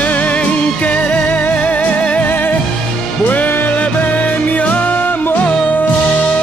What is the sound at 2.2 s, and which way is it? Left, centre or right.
Music, left.